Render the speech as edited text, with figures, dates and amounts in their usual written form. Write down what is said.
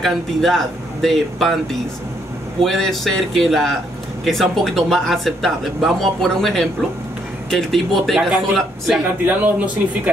Cantidad de panties puede ser que sea un poquito más aceptable. Vamos a poner un ejemplo, que el tipo tenga sola. La cantidad no significa.